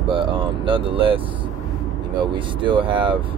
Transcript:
But nonetheless, you know, we still have